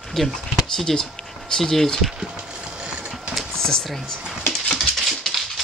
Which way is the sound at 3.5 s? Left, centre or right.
Centre.